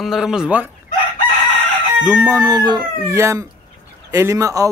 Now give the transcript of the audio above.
Var. Dumanoğlu yem elime.